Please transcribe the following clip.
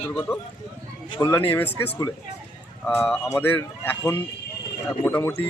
অন্তর্গত কল্যাণী এমএসকে স্কুলে। আমাদের এখন মোটামুটি।